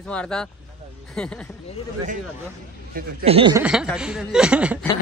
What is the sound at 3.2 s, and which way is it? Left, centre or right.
Speech, centre.